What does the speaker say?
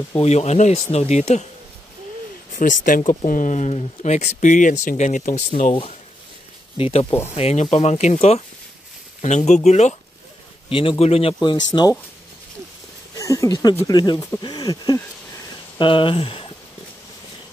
Po yung ano, yung snow dito. First time ko pong ma-experience yung ganitong snow dito po. Ayan yung pamangkin ko. Nanggugulo. Ginugulo niya po yung snow. Ginugulo niya po.